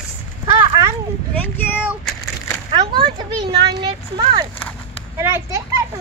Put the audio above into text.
Thank you. I'm going to be 9 next month, and I think I can.